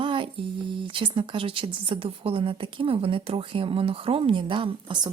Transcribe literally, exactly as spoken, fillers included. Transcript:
І, чесно кажучи, задоволена такими, вони трохи монохромні, да, особливо.